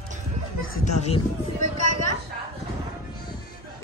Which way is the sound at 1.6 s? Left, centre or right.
Left.